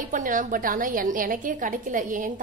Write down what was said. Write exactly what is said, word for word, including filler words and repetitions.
பண்ணேன், பட் ஆனால் என் எனக்கே கிடைக்கல. ஏன்?